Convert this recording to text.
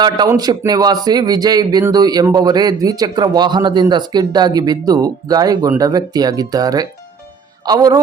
Township ನಿವಾಸಿ ವಿಜಯ್ ಬಿಂದು ಎಂಬವರೇ ದ್ವಿಚಕ್ರ ವಾಹನದಿಂದ ಸ್ಕಿಡ್ ಆಗಿ ಬಿದ್ದು ಗಾಯಗೊಂಡ ವ್ಯಕ್ತಿಯಾಗಿದ್ದಾರೆ. ಅವರು.